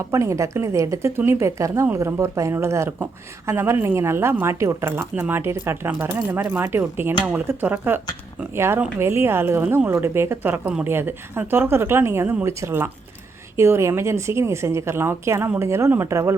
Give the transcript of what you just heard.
அப்போ நீங்கள் டக்குன்னு இதை எடுத்து துணி பேக்காக இருந்தால் உங்களுக்கு ரொம்ப ஒரு பயனுள்ளதாக இருக்கும். அந்த மாதிரி நீங்கள் நல்லா மாட்டி விட்டுறலாம். இந்த மாட்டிட்டு காட்டுறேன் பாருங்கள். இந்த மாதிரி மாட்டி விட்டிங்கன்னா உங்களுக்கு திறக்க யாரும் வெளியே ஆளுக வந்து உங்களுடைய பேக்கை திறக்க முடியாது. அந்த திறக்கறதுக்கெலாம் நீங்கள் வந்து முழிச்சிடலாம். இது ஒரு எமர்ஜென்சிக்கு நீங்கள் செஞ்சுக்கிறலாம். ஓகே. ஆனால் முடிஞ்சளவு நம்ம ட்ராவல்.